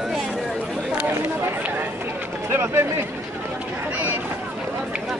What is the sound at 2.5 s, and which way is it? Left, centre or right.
Speech, right.